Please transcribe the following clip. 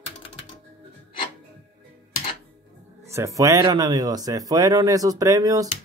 Se fueron, amigos, se fueron esos premios.